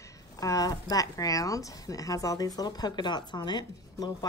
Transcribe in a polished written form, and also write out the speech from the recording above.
background, and it has all these little polka dots on it, little white.